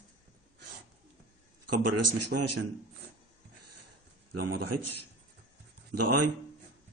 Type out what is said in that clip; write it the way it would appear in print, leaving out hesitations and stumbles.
كبر الرسم شوية عشان لو ما وضحتش. ده I.